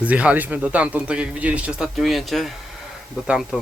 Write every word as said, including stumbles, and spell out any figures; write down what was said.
Zjechaliśmy do tamtąd, tak jak widzieliście ostatnie ujęcie. Do tamtąd.